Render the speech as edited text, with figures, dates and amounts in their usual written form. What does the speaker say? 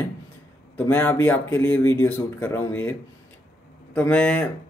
तो मैं अभी आपके लिए वीडियो शूट कर रहा हूँ ये। तो मैं।